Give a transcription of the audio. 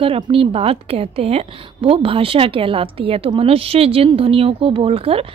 अपनी बात कहते हैं वो भाषा कहलाती है। तो मनुष्य जिन ध्वनियों को बोलकर